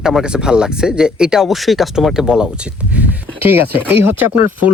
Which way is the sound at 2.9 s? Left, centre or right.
Right.